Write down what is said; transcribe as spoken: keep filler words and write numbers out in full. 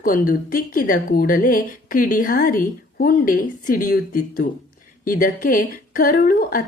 ಕೊಂದು ತಿಕ್ಕಿದ ಕೂಡಲೇ ಕಿಡಿಹಾರಿ ಉಂಡೆ ಸಿಡಿಯುತ್ತಿತ್ತು. ಇದಕ್ಕೆ ಕರುಳು.